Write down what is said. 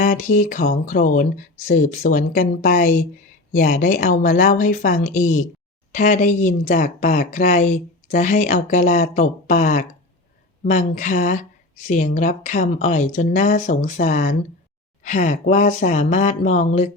น้าที่ของโขนสืบสวนกันไป อย่าได้เอามาเล่าให้ฟังอีก ถ้าได้ยินจากปากใคร จะให้เอากะลาตบปาก มังคะ เสียงรับคำอ่อยจนน่าสงสาร หากว่าสามารถมองลึก